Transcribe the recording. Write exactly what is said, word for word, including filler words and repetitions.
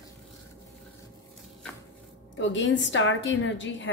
तो again star की energy है।